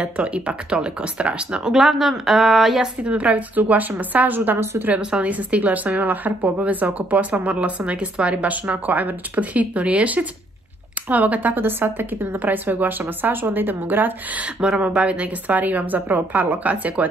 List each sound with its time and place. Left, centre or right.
0.0 s speech: right
1.7 s a woman's voice: centre
3.0 s a woman's voice: right
4.8 s a woman's voice: right
14.9 s a woman's voice: right